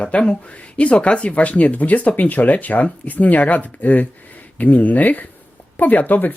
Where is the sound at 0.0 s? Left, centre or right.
Left.